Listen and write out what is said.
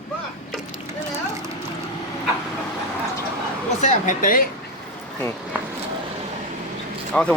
บ่แซ่บให้เตะ เอา